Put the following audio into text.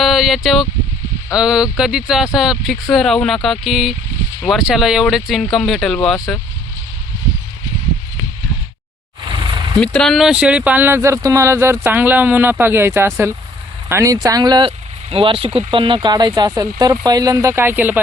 याच्यावर कधीच असं फिक्स राहू नका की वर्षाला एवढेच इन्कम भेटेल बुवा असं. मित्रांनो, शेळी पालनात जर तुम्हाला जर चांगला मुनाफा घ्यायचा असेल आणि चांगलं वार्षिक उत्पन्न काढायचं असेल तर पहिल्यांदा काय केलं पाहिजे?